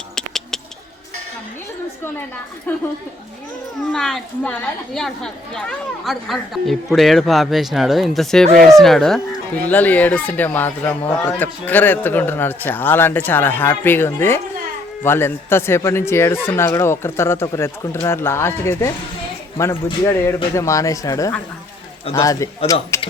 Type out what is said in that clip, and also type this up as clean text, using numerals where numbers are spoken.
ఇప్పుడు ఏడుపు ఆపేసినాడు. ఇంతసేపు ఏడ్చినాడు. పిల్లలు ఏడుస్తుంటే మాత్రము ప్రతి ఒక్కరు ఎత్తుకుంటున్నారు. చాలా అంటే చాలా హ్యాపీగా ఉంది. వాళ్ళు ఎంతసేపటి నుంచి ఏడుస్తున్నా కూడా ఒకరి తర్వాత ఒకరు ఎత్తుకుంటున్నారు. లాస్ట్కి అయితే మన బుజ్జిగాడు ఏడుపు అయితే మానేసినాడు. అది. అదో.